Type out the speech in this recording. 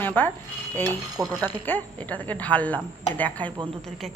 এবার এই কোটোটা থেকে এটা থেকে ঢাললাম, যে দেখাই বন্ধুদেরকে।